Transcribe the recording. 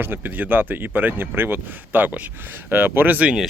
Можна під'єднати і передній привод також. По резині.